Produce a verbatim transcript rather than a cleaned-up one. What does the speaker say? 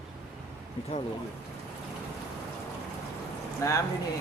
มีท่อเหลืออยู่ น้ำที่นี่